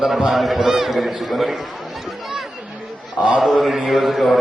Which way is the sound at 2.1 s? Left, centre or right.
Centre.